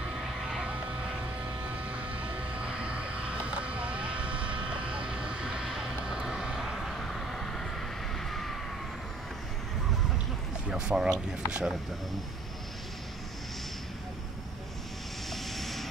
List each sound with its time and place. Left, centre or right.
0.4 s vehicle: centre
1.9 s vehicle: right; by 7.6 s centre
8.3 s emergency vehicle: centre
10.7 s speech: centre
15.2 s vehicle: centre